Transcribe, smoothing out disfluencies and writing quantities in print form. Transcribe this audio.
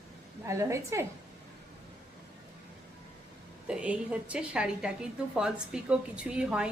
ভালো হয়েছে। তো এই হচ্ছে শাড়িটা, কিন্তু ফলস পিকো কিছুই হয়।